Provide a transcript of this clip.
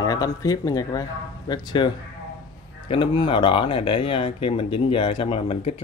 Cái tấm phíp nha các bác, rất xương. Cái núm màu đỏ này để khi mình chỉnh giờ xong là mình kích.